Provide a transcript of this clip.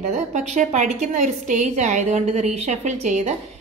പക്ഷേ പഠിക്കുന്ന ഒരു സ്റ്റേജ് ആയതുകൊണ്ട് ഇത് റീഷഫിൾ ചെയ്ത്.